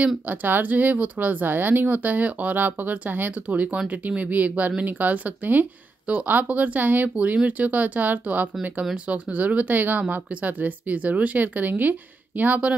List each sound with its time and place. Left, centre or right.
0.3 s speech: right